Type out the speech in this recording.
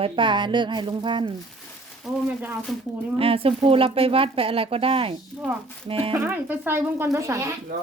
ป้าเลือกให้ลุงพันธุ์ โอ้แม่จะเอาชมพูนี่มั้ย ชมพูเราไปวัดไปอะไรก็ได้ บอก แม่ ไปใส่วงก่อนเด้อสั่น